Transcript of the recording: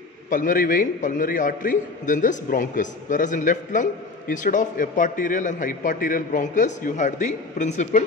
Pulmonary vein, pulmonary artery, then this bronchus. Whereas in left lung, instead of eparterial and hyparterial bronchus, you had the principal